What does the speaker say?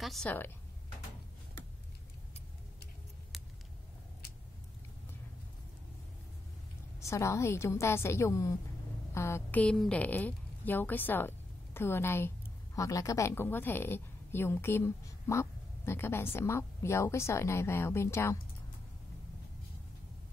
Cắt sợi. Sau đó thì chúng ta sẽ dùng kim để giấu cái sợi thừa này, hoặc là các bạn cũng có thể dùng kim móc, và các bạn sẽ móc giấu cái sợi này vào bên trong.